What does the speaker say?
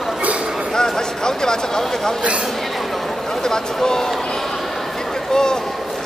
자, 다시 가운데 맞춰. 가운데, 가운데. 가운데 맞추고, 힘 뜯고.